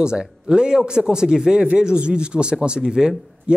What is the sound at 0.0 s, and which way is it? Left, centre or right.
Speech, centre.